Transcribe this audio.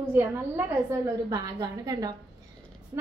Use ചെയ്യാം. നല്ല രസമുള്ള ഒരു ബാഗാണ് കണ്ടോ.